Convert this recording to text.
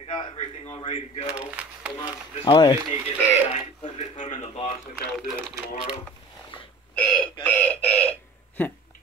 I got everything all ready to go. Well, not this Hello. I just need to get put them in the box, which I will do that tomorrow. Okay.